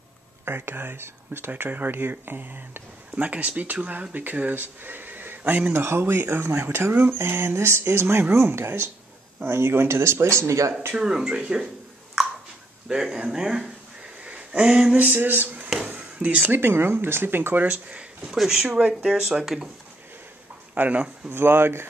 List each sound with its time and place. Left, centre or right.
0.5 s speech: right
1.6 s speech: right
5.7 s speech: right
7.2 s speech: right
11.0 s speech: centre
12.8 s speech: centre
14.2 s a sound: right
15.1 s speech: right
17.6 s speech: right
18.3 s speech: centre
18.7 s speech: right
19.0 s speech: centre
20.7 s speech: right
21.3 s speech: right